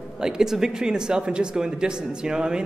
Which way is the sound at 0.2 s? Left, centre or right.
Centre.